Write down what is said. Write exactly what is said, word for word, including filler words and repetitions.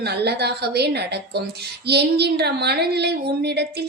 நல்லதாகவே நடக்கும் என்கின்ற மனநிலை உன்னிடத்தில்.